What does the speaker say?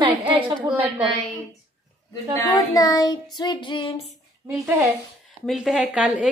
Night, এই সব good night করো। Good night, sweet dreams. मिलते हैं कल।